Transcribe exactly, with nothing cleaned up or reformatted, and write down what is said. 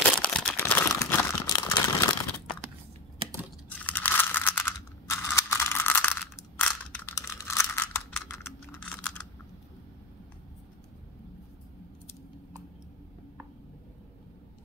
(no speech)